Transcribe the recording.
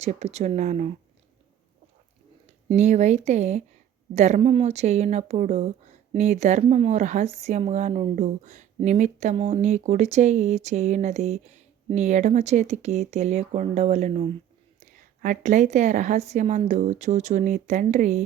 చెప్పుచున్నాను. నీవైతే ధర్మము చేయునప్పుడు నీ ధర్మము రహస్యముగా నుండు నిమిత్తము నీ కుడి చేయి చేయునది నీ ఎడమ చేతికి తెలియకుండవలెను. అట్లయితే రహస్యమందు చూచు నీ తండ్రి.